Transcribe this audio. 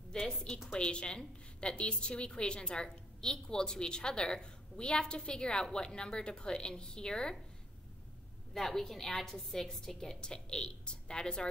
This equation, that these two equations are equal to each other, we have to figure out what number to put in here that we can add to 6 to get to 8. That is our